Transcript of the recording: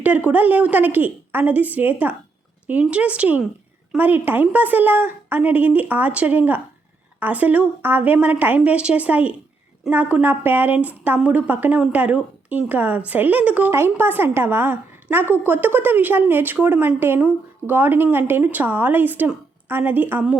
Twitter కూడా లేవు తనకి అన్నది శ్వేత. ఇంట్రెస్టింగ్, మరి టైంపాస్ ఎలా అని అడిగింది ఆశ్చర్యంగా. అసలు అవే మన టైం వేస్ట్ చేస్తాయి. నాకు నా పేరెంట్స్, తమ్ముడు పక్కన ఉంటారు, ఇంకా సెల్ ఎందుకు? టైంపాస్ అంటావా? నాకు కొత్త కొత్త విషయాలు నేర్చుకోవడం అంటేను గార్డెనింగ్ అంటేను చాలా ఇష్టం అన్నది అమ్ము.